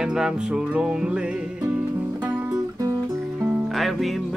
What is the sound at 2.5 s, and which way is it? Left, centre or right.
Music, right.